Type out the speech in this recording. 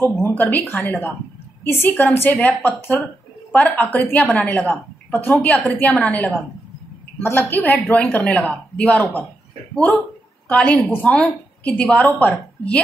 को भून कर भी खाने लगा। इसी क्रम से वह पत्थर पर आकृतियां बनाने लगा, पत्थरों की आकृतियां बनाने लगा, मतलब कि वह ड्राइंग करने लगा दीवारों पर। पूर्वकालीन गुफाओं की दीवारों पर ये।